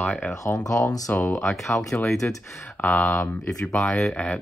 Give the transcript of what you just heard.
Buy at Hong Kong. So I calculated if you buy it at